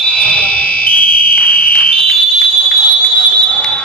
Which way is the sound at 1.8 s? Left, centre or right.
Centre.